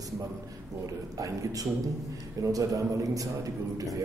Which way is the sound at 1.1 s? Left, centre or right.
Right.